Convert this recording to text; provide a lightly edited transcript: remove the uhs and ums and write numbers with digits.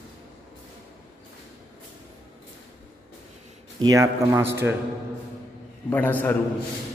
ये आपका मास्टर बड़ा सा रूम।